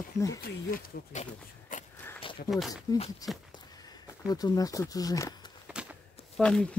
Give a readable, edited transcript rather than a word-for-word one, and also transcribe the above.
Кто-то идет, кто-то идет. Вот, видите, вот у нас тут уже памятник.